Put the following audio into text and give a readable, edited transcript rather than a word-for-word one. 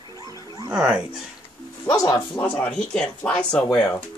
Alright. Fluzzard, he can't fly so well.